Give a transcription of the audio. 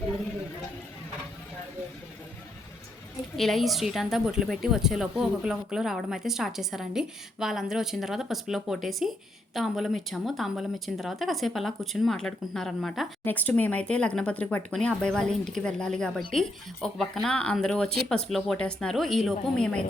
ఇలా ఈ స్ట్రీట్ అంతా బొట్లు పెట్టి వచ్చేలోపు ఒక్కొక్కరు ఒక్కొక్కరు రావడం అయితే స్టార్ట్ చేశారండి. వాళ్ళందరూ వచ్చిన తర్వాత పసుపులో పోటేసి తాంబూలం ఇచ్చాము. తాంబూలం ఇచ్చిన తర్వాత కాసేపు అలా కూర్చుని మాట్లాడుకుంటున్నారనమాట. నెక్స్ట్ మేమైతే లగ్నపత్రిక పట్టుకుని అబ్బాయి వాళ్ళ ఇంటికి వెళ్ళాలి కాబట్టి ఒక పక్కన అందరూ వచ్చి పసుపులో పోటేస్తున్నారు. ఈ లోపు మేమైతే